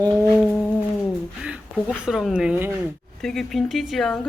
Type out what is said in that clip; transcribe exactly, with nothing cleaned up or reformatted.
오, 고급스럽네. 되게 빈티지한.